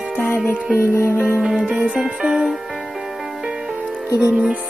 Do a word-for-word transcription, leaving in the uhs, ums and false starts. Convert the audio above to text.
Avec lui les rires des enfants et les.